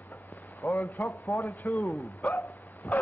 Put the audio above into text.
Calling truck 42.